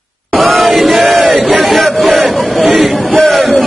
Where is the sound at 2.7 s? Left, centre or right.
Centre.